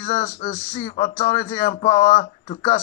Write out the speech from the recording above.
Jesus received authority and power to cast.